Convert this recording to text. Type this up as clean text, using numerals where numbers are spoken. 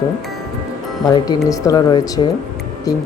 বাড়িটির নিচতলা রয়েছে তিন।